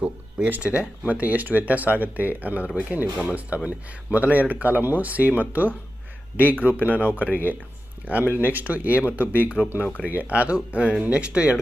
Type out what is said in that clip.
ಎಷ್ಟಿದೆ ಮತ್ತು ಎಷ್ಟು ವ್ಯತ್ಯಾಸ ಆಗುತ್ತೆ ಅನ್ನೋದ್ರ ಬಗ್ಗೆ ನೀವು ಗಮನಿಸ್ತಾ ಬನ್ನಿ. ಮೊದಲ ಎರಡು ಕಾಲಮ್ಮು ಸಿ ಮತ್ತು ಡಿ ಗ್ರೂಪಿನ ನೌಕರರಿಗೆ, ಆಮೇಲೆ ನೆಕ್ಸ್ಟು ಎ ಮತ್ತು ಬಿ ಗ್ರೂಪ್ ನೌಕರಿಗೆ, ಅದು ನೆಕ್ಸ್ಟ್ ಎರಡು.